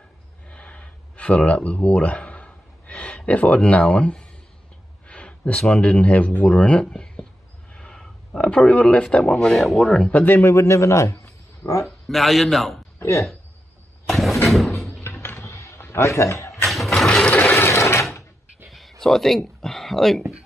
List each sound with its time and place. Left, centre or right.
0.5 s a sound: left
5.7 s speech: left
7.7 s a sound: centre
8.3 s speech: left
10.2 s speech: left
10.5 s a man's voice: left
11.8 s speech: centre
13.0 s speech: left
14.0 s vehicle: centre
14.9 s a sound: left
16.6 s a sound: centre
17.6 s mechanisms: left
18.7 s speech: centre